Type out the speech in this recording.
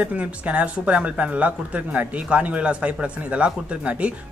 Finger scanner, super AMOLED பேனல்லாம் கொடுத்துருக்காட்டி, Corning gorilla 5 production இதெல்லாம் கொடுத்துருக்காட்டி.